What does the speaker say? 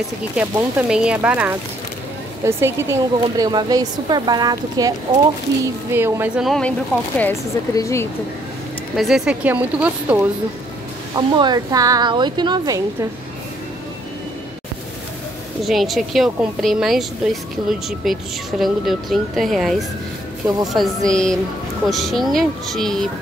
Esse aqui que é bom também e é barato. Eu sei que tem um que eu comprei uma vez, super barato, que é horrível, mas eu não lembro qual que é, vocês acreditam? Mas esse aqui é muito gostoso. Amor, tá R$ 8,90. Gente, aqui eu comprei mais de 2 quilos de peito de frango, deu R$ 30. Que eu vou fazer coxinha de